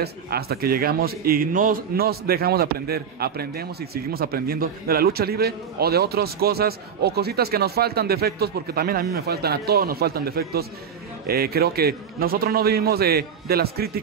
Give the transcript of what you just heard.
Hasta que llegamos y no nos dejamos de aprender, aprendemos y seguimos aprendiendo de la lucha libre o de otras cosas o cositas que nos faltan, defectos, porque también a mí me faltan, a todos nos faltan defectos. Creo que nosotros no vivimos de las críticas.